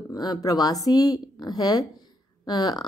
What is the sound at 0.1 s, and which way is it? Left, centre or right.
A woman's voice, left.